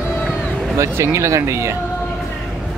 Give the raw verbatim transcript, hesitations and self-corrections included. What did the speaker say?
بس چنگی لگن ڈئی ہے۔